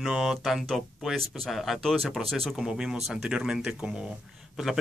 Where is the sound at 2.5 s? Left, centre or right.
Centre.